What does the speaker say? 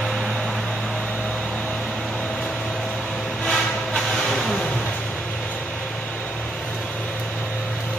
(no speech)